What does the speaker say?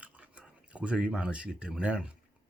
고생이 많으시기 때문에.